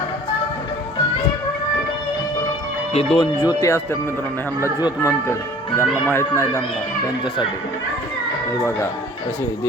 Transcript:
हे दोन ज्योती असतात मित्रांनो, ह्यांना ज्योत म्हणतात. ज्यांना माहीत नाही त्यांना, त्यांच्यासाठी. हे बघा कसे.